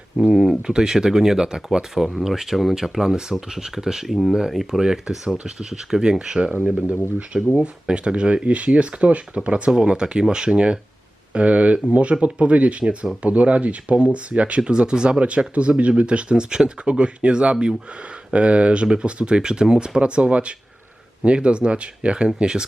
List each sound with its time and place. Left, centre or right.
0.3 s speech: centre
4.0 s speech: centre
4.3 s speech: centre
7.3 s speech: centre
7.6 s speech: right
11.3 s speech: right